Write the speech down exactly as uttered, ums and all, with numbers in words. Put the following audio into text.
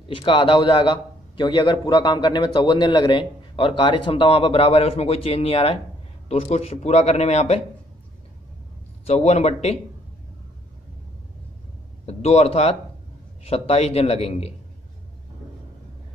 इसका आधा हो जाएगा, क्योंकि अगर पूरा काम करने में चौवन दिन लग रहे हैं और कार्य क्षमता वहाँ पर बराबर है, उसमें कोई चेंज नहीं आ रहा है, तो उसको पूरा करने में यहाँ पे चौवन बट्टे दो अर्थात सत्ताईस दिन लगेंगे।